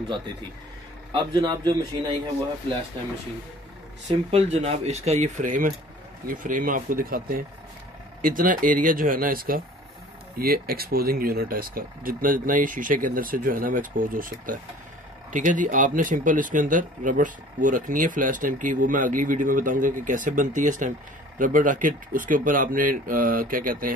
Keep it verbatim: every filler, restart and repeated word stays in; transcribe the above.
आती थी। अब जनाब जो मशीन आई है वो है flash stamp machine. Simple जनाब इसका ये फ्रेम है, ये फ्रेम आपको दिखाते हैं। इतना एरिया जो है ना इसका, ये एक्सपोजिंग यूनिट है इसका, जितना जितना ये शीशे के अंदर से जो है ना वो एक्सपोज हो सकता है। ठीक है जी। आपने सिंपल इसके अंदर रबड़ वो रखनी है फ्लैश स्टैम्प की, वो मैं अगली वीडियो में बताऊंगा कि कैसे बनती है स्टैम्प। रबड़ रख के उसके ऊपर आपने आ, क्या कहते हैं।